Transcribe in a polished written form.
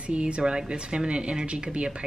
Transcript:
Pisces, or like this feminine energy could be a